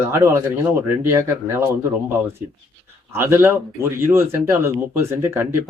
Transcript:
ஆடு வளர்க்குறீங்கன்னா ஒரு 2 ஏக்கர் நிலம் வந்து ரொம்ப அவசியம். அதுல ஒரு 20 சென்ட் அல்லது 30 சென்ட் கண்டிப்பா.